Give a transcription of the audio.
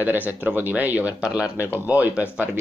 Vedere se trovo di meglio per parlarne con voi, per farvi